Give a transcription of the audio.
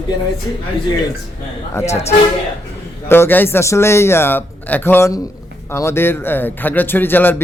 Champion হয়েছি, বিজয়ী হয়েছি। আচ্ছা আচ্ছা। তো গাইস, আসলে এখন আমাদের খাগড়াছড়ি জেলার।